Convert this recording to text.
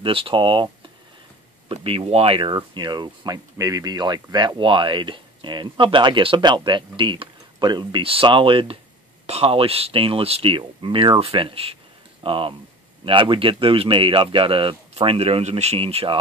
this tall, but be wider, you know, might maybe be like that wide and about, I guess, about that deep, but it would be solid, polished stainless steel, mirror finish. Now I would get those made. I've got a friend that owns a machine shop.